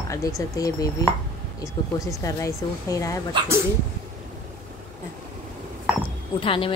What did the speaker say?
और देख सकते हैं ये बेबी इसको कोशिश कर रहा है, इसे उठ नहीं रहा है, बट फिर भी उठाने में।